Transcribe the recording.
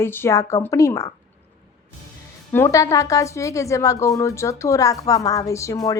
છે. આ કંપનીમાં મોટા ટાંકા છે કે જેમાં ઘઉંનો જથ્થો રાખવામાં આવે છે. મોડી.